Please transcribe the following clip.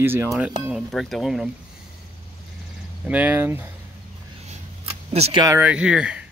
Easy on it. I don't want to break the aluminum. And then this guy right here.